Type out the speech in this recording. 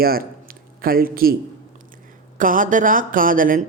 யார்? கல்கி. காதரா காதலன்.